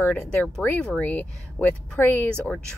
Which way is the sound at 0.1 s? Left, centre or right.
Left.